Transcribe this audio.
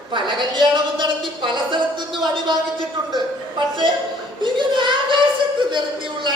പല കല്യാണവും നടത്തി പല സ്ഥലത്തുനിന്നും അടി വാങ്ങിച്ചിട്ടുണ്ട്. പക്ഷേ ഇങ്ങനെ ആകാശത്ത് നിർത്തിയുള്ള.